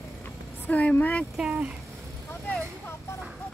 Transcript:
สวยมากจ้า